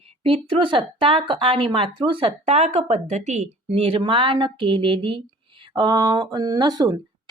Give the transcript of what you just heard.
पितृसत्ताक आणि मातृसत्ताक पद्धती निर्माण केलेली नसून.